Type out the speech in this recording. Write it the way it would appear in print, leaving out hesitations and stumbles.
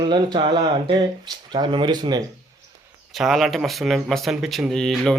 చాలా అంటే చాలా మెమరీస్ ఉన్నాయి. చాలా అంటే మస్తు ఉన్నాయి, మస్తు అనిపించింది ఈ ఇల్లు.